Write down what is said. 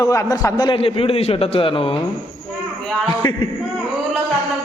అందరు సందలే అని చెప్పి వీడియో తీసి పెట్టొచ్చు కదా నువ్వు. ఊర్లో.